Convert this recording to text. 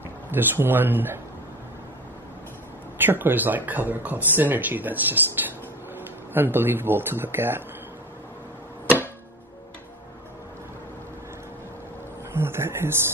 There's one turquoise-like color called Synergy that's just unbelievable to look at. Oh, that is.